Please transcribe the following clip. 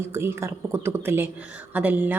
ഈ കറുപ്പ് കുത്തു കുത്തില്ലേ, അതെല്ലാം.